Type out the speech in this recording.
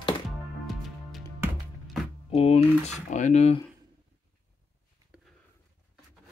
Und eine.